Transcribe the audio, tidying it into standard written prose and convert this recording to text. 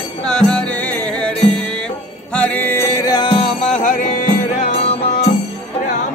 Hare Hare Hare Rama Hare Rama Rama.